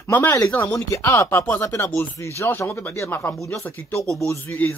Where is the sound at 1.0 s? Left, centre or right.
Left.